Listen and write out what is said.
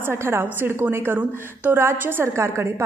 असा ठराव सिडकोने करून तो राज्य सरकारकडे.